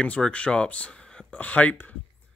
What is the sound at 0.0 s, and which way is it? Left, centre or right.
Speech, left.